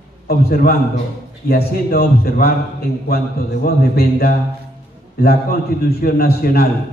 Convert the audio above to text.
Observando y haciendo observar en cuanto de vos dependa la Constitución Nacional.